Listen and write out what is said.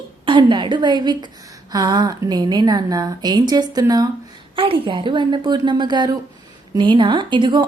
అన్నాడు వైవిక్. హా, నేనే నాన్న, ఏం చేస్తున్నావు అడిగారు అన్నపూర్ణమ్మ గారు. నేనా, ఇదిగో.